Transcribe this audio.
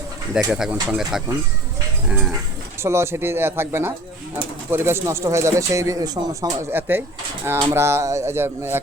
দেখতে থাকুন, সঙ্গে থাকুন। আসলে সেটি থাকবে না, পরিবেশ নষ্ট হয়ে যাবে। সেই এতেই আমরা এই যে।